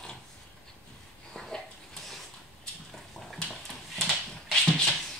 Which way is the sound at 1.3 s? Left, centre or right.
Centre.